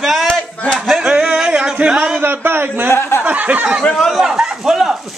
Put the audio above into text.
Bag. Hey, I came out of that bag, man. Wait, hold up, hold up.